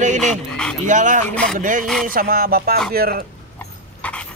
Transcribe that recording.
Ini. Iyalah, ini mah gede, ini sama bapak hampir.